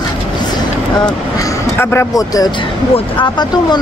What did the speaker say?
Обработают. Вот. А потом он